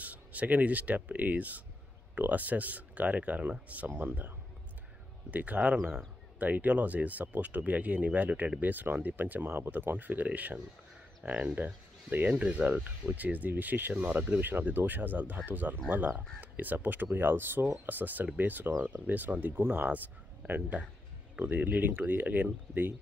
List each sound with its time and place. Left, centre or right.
0.0 s speech: right
5.3 s speech: right